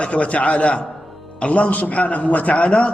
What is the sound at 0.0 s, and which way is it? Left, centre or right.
A man's voice, left.